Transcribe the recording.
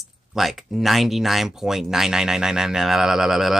Like 99.99999.